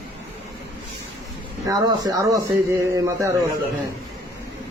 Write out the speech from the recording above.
হ্যাঁ, আরো আছে, আরো আছে, এই যে মাথায় আরো আছে। হ্যাঁ।